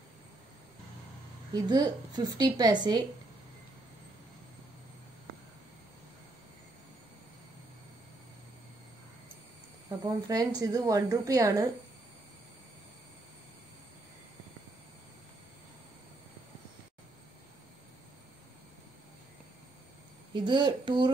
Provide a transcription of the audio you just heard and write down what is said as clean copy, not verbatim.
ഇത് 50 പൈസ. അപ്പം ഫ്രണ്ട്സ്, ഇത് 1 റുപ്പിയാണ്. ഇത് 2.